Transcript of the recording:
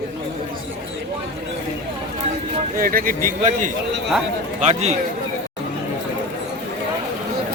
এটা কি ডিগবাজি? হ্যাঁ, বাজি।